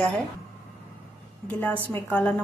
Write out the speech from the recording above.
है। गिलास में काला नमक।